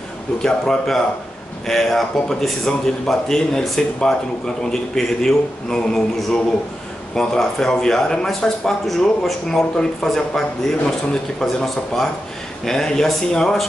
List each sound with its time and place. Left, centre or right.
0.4 s a man's voice: centre